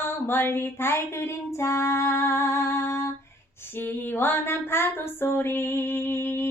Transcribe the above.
멀리 달 그림자, 시원한 파도 소리.